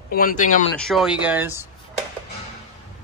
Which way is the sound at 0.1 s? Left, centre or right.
Left.